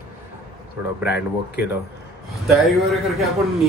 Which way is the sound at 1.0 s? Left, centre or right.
Left.